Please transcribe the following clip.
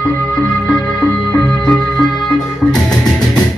(no speech)